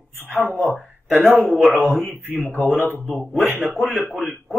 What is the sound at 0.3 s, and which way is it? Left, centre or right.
Speech, left.